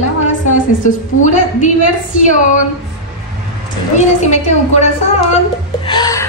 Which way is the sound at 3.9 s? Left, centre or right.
Centre.